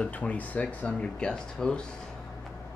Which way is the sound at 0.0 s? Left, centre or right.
Centre.